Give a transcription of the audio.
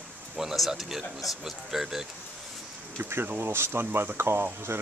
One less out to get was very big. You appeared a little stunned by the call. Was that